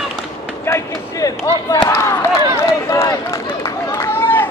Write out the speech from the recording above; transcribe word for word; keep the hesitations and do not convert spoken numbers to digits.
Kijk eens hier. Hoppa. Lekker bezig.